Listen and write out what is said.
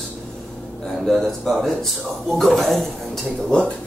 And that's about it. So we'll go ahead and take a look.